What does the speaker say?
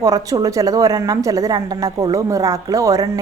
കുറച്ചുള്ളൂ, ചിലത് ഒരെണ്ണം, ചിലത് രണ്ടെണ്ണമൊക്കെ ഉള്ളൂ. മിറാക്കിൾ ഒരെണ്ണേ.